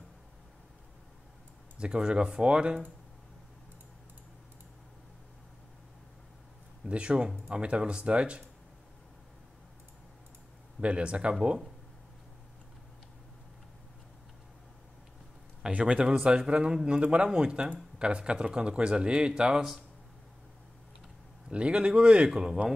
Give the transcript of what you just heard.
Isso aqui eu vou jogar fora. Deixa eu aumentar a velocidade. Beleza, acabou. A gente aumenta a velocidade pra não demorar muito, né? O cara ficar trocando coisa ali e tal. Liga o veículo. Vamos.